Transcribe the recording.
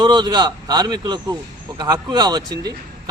రోజుగా కార్మికులకు ఒక హక్కుగా వచ్చింది.